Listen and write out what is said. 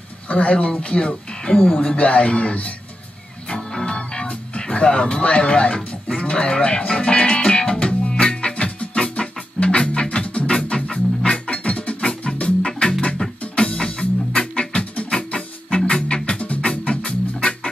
And I don't care who the guy is. Because my right is my right.